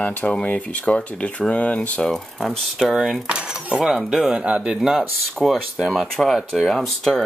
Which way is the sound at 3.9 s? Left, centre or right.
Centre.